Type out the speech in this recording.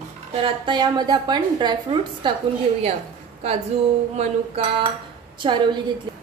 तर आता यामध्ये आपण ड्रायफ्रूट्स टाकून घेऊया. काजू, मनुका, चारोली घेतली.